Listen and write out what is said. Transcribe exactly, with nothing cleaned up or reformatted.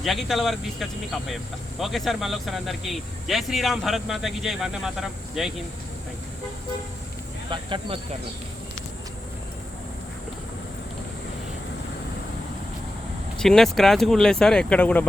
జగిత్యాల వరకు తీసుకొచ్చి మీకు అప్పచెప్తా. ఓకే సార్, మళ్ళీ ఒకసారి అందరికీ జై శ్రీరామ్, భరత్ మాతకి జై, వందే మాతరం, జై హింద్. Thank you. Cut మత్ కర్నా. చిన్న స్క్రాచ్ కూడా లేదు సార్ ఎక్కడ కూడా.